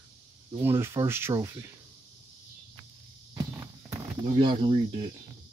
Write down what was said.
He won his first trophy. Maybe y'all can read that.